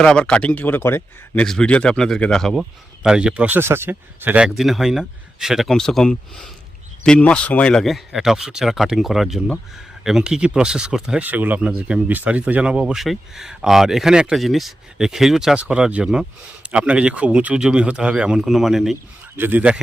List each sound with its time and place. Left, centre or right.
0.0 s a man's voice: centre